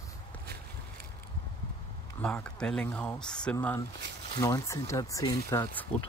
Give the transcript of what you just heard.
Mark Bellinghaus, Simmern, 19.10.2000.